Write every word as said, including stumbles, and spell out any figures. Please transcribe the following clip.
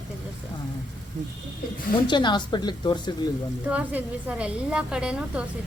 Sir. ಹಾಂ. ಮುಂಚೆನೇ ಹಾಸ್ಪಿಟ್ಲಿಗೆ ತೋರಿಸಿರ್ಲಿಲ್ವಾ ನೀವು? ತೋರಿಸಿದ್ವಿ ಸರ್, ಎಲ್ಲ ಕಡೆನೂ ತೋರಿಸಿದ್ವಿ.